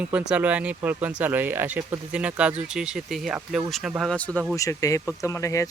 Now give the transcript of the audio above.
पण चालू आहे आणि फळ पण चालू आहे. अशा पद्धतीने काजूची शेती ही आपल्या उष्ण भागात सुद्धा होऊ शकते. हे फक्त मला ह्याच.